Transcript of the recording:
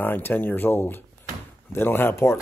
9, 10 years old. They don't have parts.